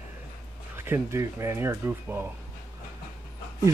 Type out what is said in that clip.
Fucking Duke, man, you're a goofball. He's